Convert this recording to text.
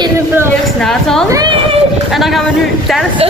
Hier is Nathan. En dan gaan we nu tennissen.